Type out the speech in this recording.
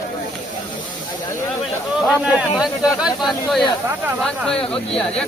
500 501 501 11.